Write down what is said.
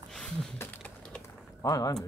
아니.